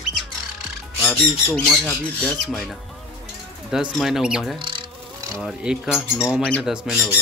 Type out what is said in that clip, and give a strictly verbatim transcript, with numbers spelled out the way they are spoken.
अभी इसका उम्र है अभी दस महीना, दस महीना उम्र है, और एक का नौ महीना दस महीना होगा।